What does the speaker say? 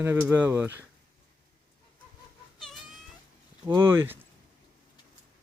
Tane bebeği var. Oy.